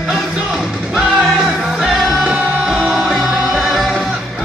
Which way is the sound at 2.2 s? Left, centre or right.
Centre.